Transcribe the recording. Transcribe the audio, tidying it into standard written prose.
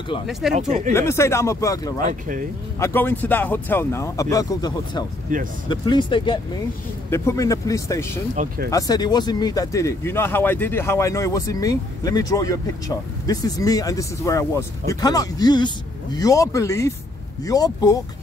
Let's let him talk. Let me say that I'm a burglar, right? Okay. I go into that hotel now. I burgled the hotel. Yes. The police, they get me. They put me in the police station. Okay. I said it wasn't me that did it. You know how I did it? How I know it wasn't me? Let me draw you a picture. This is me and this is where I was. You cannot use your belief, your book,